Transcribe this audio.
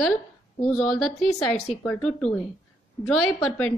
Whose all the three sides equal to 2a. Draw a perpendicular.